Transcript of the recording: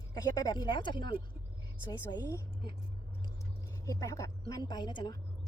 ก็เฮ็ดไปแบบนี้แล้วจ้ะพี่น้อง สวยๆ เนี่ย เฮ็ดไปเฮาก็มันไปเนาะจ้ะเนาะ